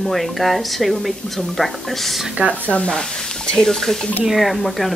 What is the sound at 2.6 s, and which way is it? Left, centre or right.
Speech, left.